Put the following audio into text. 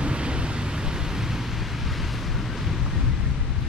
(no speech)